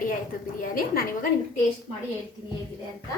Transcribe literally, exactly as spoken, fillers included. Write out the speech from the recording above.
ಆಯಿತು ಬಿರಿಯಾನಿ. ನಾನಿವಾಗ ನಿಮ್ಗೆ ಟೇಸ್ಟ್ ಮಾಡಿ ಹೇಳ್ತೀನಿ ಹೇಗಿದೆ ಅಂತ.